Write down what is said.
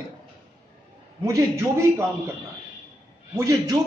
मुझे जो भी काम करना है, मुझे जो।